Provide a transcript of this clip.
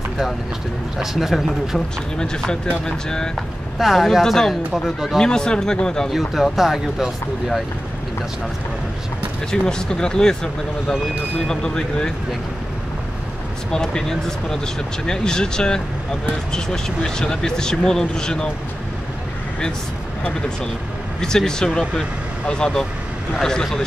Centralnym jeszcze w międzyczasie na pewno długo. Czyli nie będzie fety, a będzie Tak, powrót do domu. Powrót do domu. Mimo srebrnego medalu. Jutro, tak, jutro studia i zaczynamy z powrotem życie. Ja Ci mimo wszystko gratuluję srebrnego medalu i gratuluję Wam dobrej gry. Dzięki. Sporo pieniędzy, sporo doświadczenia i życzę, aby w przyszłości było jeszcze lepiej. Jesteście młodą drużyną, więc aby do przodu. Wicemistrz Europy, Alvado, Łukasz Lech.